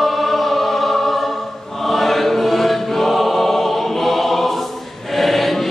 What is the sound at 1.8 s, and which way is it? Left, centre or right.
Choir, centre.